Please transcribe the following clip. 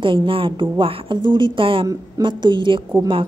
Ngai na andũ wa athuri ta aya matũire kũ.